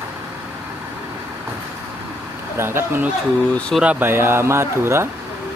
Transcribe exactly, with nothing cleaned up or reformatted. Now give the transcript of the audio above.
Berangkat menuju Surabaya, Madura.